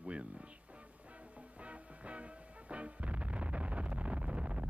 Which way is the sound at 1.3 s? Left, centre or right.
Right.